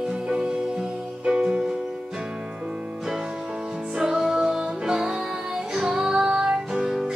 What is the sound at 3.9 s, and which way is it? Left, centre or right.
Music, centre.